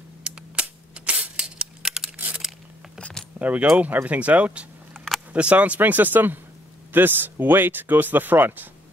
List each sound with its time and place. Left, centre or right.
0.2 s a sound: centre
3.0 s keys jangling: centre
3.3 s speech: right